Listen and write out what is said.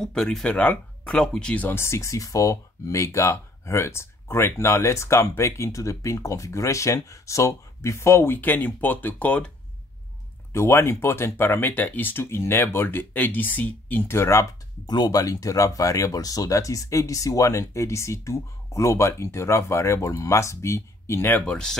Peripheral clock, which is on 64 megahertz. Great. Now let's come back into the pin configuration. So before we can import the code, the one important parameter is to enable the ADC interrupt global interrupt variable. So that is ADC1 and ADC2 global interrupt variable must be enabled.